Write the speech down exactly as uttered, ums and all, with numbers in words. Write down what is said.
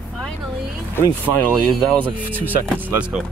Finally. What do you mean finally? That was like two seconds. Let's go.